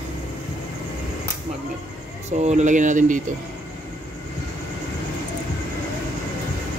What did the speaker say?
Magnet. So lalagyan natin dito.